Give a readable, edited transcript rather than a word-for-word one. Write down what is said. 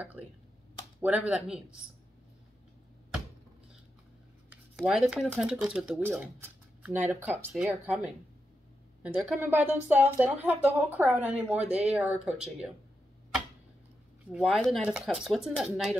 Whatever that means. Why the Queen of Pentacles with the Wheel? Knight of Cups. They are coming. And they're coming by themselves. They don't have the whole crowd anymore. They are approaching you. Why the Knight of Cups? What's in that Knight of